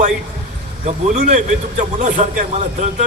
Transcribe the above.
वाईट का बोलू नये, मी तुमच्या मुलासारखा आहे, मला तळतळ.